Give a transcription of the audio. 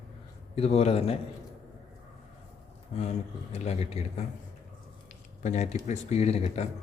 ഇതുപോലെ തന്നെ നമുക്ക് എല്ലാം കെട്ടിയെടുക്കാം. അപ്പം ഞാൻ ഇത്തിരി സ്പീഡിന് കെട്ടാം.